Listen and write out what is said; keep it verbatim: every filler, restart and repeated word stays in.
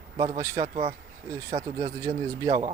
Barwa światła, światło do jazdy dziennej jest biała.